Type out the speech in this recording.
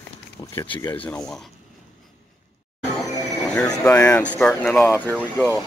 We'll catch you guys in a while. Well, here's Diane starting it off. Here we go.